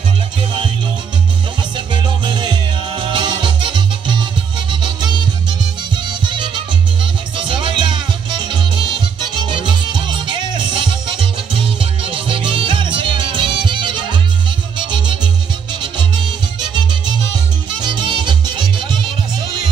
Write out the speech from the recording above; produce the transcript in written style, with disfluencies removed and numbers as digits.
Con la que bailo, nomás el pelo menea. Esto se baila con los puros pies, con los de Linares allá. Alegrando corazones.